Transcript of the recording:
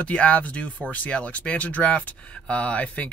What the Avs do for Seattle expansion draft. I think